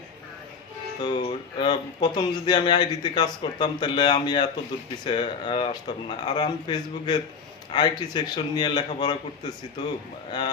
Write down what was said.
তো প্রথম যদি আমি আইডিতে কাজ করতাম তাহলে আমি এত দূর পিছিয়ে আসতাম না। আর আমি ফেসবুকের IT section নিয়ে লেখাপড়া করতেছি, তো।